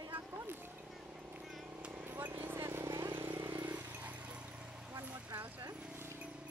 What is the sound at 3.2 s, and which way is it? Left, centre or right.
Vehicle, right.